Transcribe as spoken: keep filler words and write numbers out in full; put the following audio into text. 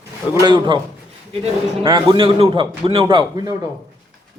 ওইগুলোই উঠাও। হ্যাঁ, গুনিয়ে গুনিয়ে উঠাও, গুনিয়ে উঠাও। গুইনা উঠাও।